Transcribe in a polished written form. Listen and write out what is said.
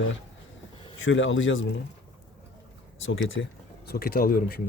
Şöyle alacağız bunu. Soketi. Soketi alıyorum şimdi.